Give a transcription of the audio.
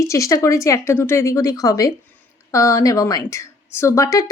চেষ্টা করেছি, একটা দুটো এদিক ওদিক হবে, never mind. So butter.